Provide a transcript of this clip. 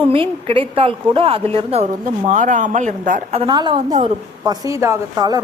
மீன் கிடைத்தால் கூட அதிலிருந்து அவர் வந்து மாறாமல் இருந்தார். அதனால் வந்து அவர் பசி தாகத்தால்.